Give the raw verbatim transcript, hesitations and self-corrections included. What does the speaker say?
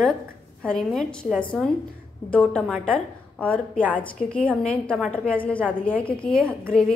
अदरक, हरी मिर्च, लहसुन, दो टमाटर और प्याज, क्योंकि हमने टमाटर प्याज ले ज़्यादा लिया है क्योंकि ये ग्रेवी।